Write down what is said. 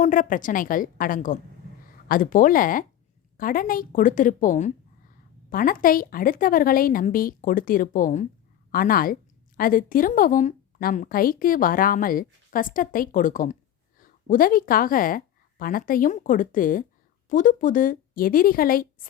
போன்ற பிரச்சனைகள் அடங்கும். அதுபோல கடனை கொடுத்திருப்போம், பணத்தை அடுத்தவர்களை நம்பி கொடுத்திருப்போம். ஆனால் அது திரும்பவும் நம் கைக்கு வராமல் கஷ்டத்தை கொடுக்கும். உதவிக்காக பணத்தையும் கொடுத்து புது புது எதிரிகளை.